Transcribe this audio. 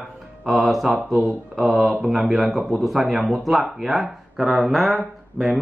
satu pengambilan keputusan yang mutlak ya, karena memang.